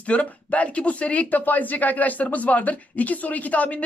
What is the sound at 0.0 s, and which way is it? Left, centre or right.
Speech, left.